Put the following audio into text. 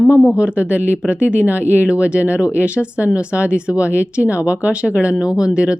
ಬ್ರಹ್ಮ ಮುಹೂರ್ತದಲ್ಲಿ ಪ್ರತಿದಿನ ಏಳುವ ಜನರು ಯಶಸ್ಸನ್ನು ಸಾಧಿಸುವ ಹೆಚ್ಚಿನ ಅವಕಾಶಗಳನ್ನು ಹೊಂದಿರುತ್ತಾರೆ.